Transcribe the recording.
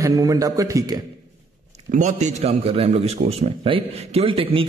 Hand movement आपका ठीक है। बहुत तेज काम कर रहे हैं हम लोग इस कोर्स में, राइट। केवल टेक्निक।